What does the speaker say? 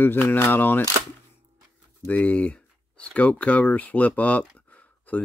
Moves in and out on it. The scope covers flip up so